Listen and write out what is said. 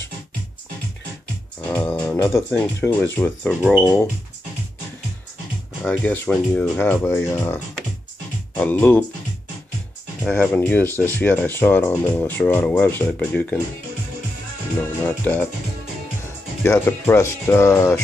Another thing too is with the roll. I guess when you have a loop, I haven't used this yet. I saw it on the Serato website, but you can, no, not that. You have to press the